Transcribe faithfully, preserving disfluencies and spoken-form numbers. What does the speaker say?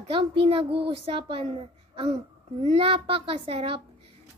Ang pinag-uusapan ang napakasarap.